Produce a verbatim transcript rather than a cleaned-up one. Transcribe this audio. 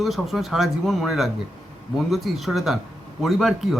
সবসময় সারা জীবন মনে রাখবে। বন্ধু হচ্ছে ঈশ্বরের দান। পরিবার কী হয়?